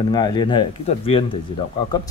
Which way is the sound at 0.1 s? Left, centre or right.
Centre.